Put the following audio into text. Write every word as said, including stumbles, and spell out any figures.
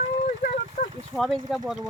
সব এই জায়গা বড়।